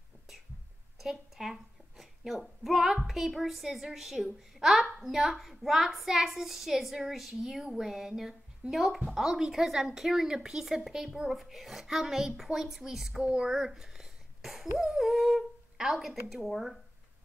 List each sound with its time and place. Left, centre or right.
0.9 s a woman's voice: centre
13.2 s speech: centre
13.5 s a sound: centre
14.8 s humming: centre
16.4 s speech: centre